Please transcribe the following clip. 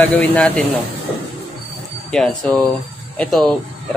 Gagawin natin, no. Yan, so ito.